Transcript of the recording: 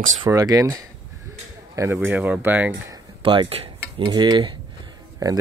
For again, and we have our bike in here, and.